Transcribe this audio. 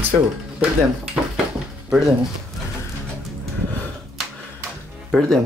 Ferrou. Perdemos. Perdemos. Perdemos.